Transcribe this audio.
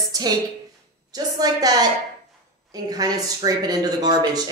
Take just like that and kind of scrape it into the garbage.